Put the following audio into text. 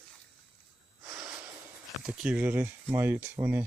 Такі вже мають вони.